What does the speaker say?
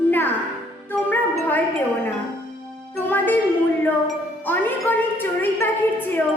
না, তোমরা ভয় পেও না। তোমাদের মূল্য অনেক অনেক চড়ুই পাখির চেয়েও।